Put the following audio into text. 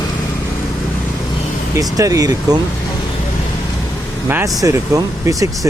History இருக்கும், maths இருக்கும், physics.